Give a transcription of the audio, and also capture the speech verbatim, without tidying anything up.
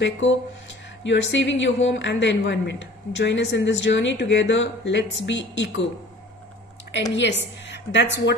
Beko, you are saving your home and the environment. Join us in this journey together. Let's be eco. And yes, that's what.